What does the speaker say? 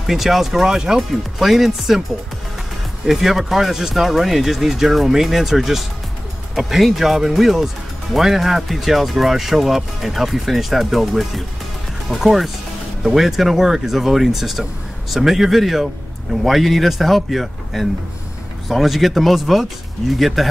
Pinche Al's Garage help you, plain and simple. If you have a car that's just not running and just needs general maintenance or just a paint job and wheels, why not have Pinche Al's Garage show up and help you finish that build with you? Of course, the way it's gonna work is a voting system. Submit your video and why you need us to help you, and as long as you get the most votes, you get the help.